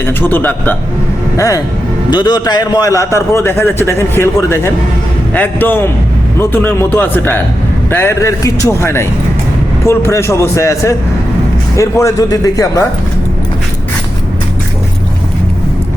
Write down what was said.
দেখেন সুতো ডাকটা, হ্যাঁ, যদিও টায়ার ময়লা, তারপরেও দেখা যাচ্ছে, দেখেন খেয়াল করে দেখেন, একদম নতুনের মতো আছে টায়ার, টায়ারের কিচ্ছু হয় নাই, ফুল ফ্রেশ অবস্থায় আছে। এরপরে যদি দেখি আমরা।